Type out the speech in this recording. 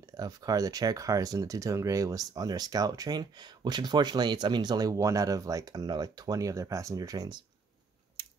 Of car, the chair cars in the two-tone gray was on their Scout train, which unfortunately, it's only one out of like, I don't know, like 20 of their passenger trains.